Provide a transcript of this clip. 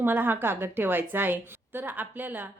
तुम्हाला हा कागद ठेवायचा आहे. तर आपल्याला.